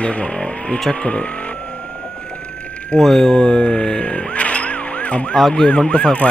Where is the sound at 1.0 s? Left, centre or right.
Left.